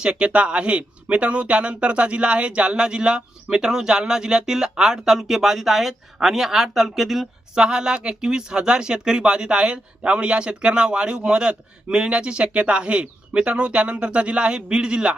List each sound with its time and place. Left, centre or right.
0.0 s speech: centre
7.5 s speech: centre